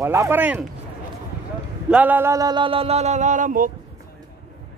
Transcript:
Wala pa rin. La la la la la la la la la la.